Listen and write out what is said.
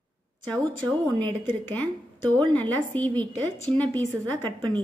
சவ் சவ் ஒன்று எடுத்திருக்கேன். தோல் நல்லா சீவிட்டு சின்ன பீசஸாக கட் பண்ணி.